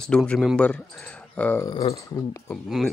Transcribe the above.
Don't remember.